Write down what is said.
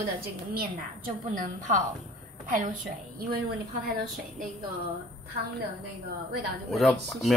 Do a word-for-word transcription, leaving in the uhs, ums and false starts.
的这个面呐，就不能泡太多水，因为如果你泡太多水，那个汤的那个味道就会被吸收。